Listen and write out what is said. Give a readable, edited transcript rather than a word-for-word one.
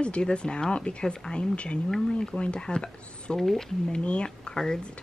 Just do this now because I am genuinely going to have so many cards to